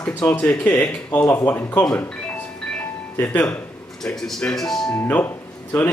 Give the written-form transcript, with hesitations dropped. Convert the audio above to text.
Torte cake all have what in common? Dave Bill. Protected status? Nope. Tony?